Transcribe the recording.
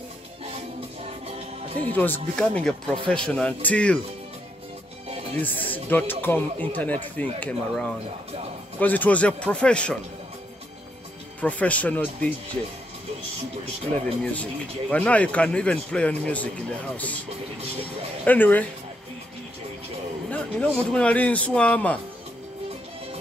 I think it was becoming a profession until this .com internet thing came around. Because it was a profession. Professional DJ to play the music. But now you can even play on music in the house. Anyway, nina omuntu gwe nali nswama.